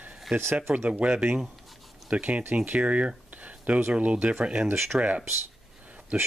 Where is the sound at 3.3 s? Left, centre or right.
Right.